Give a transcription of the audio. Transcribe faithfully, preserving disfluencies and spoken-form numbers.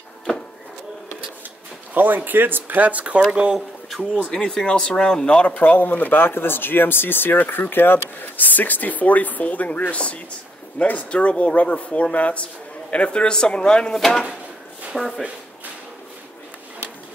Hauling kids, pets, cargo, tools, anything else around, not a problem in the back of this G M C Sierra Crew Cab. sixty forty folding rear seats, nice durable rubber floor mats, and if there is someone riding in the back, perfect.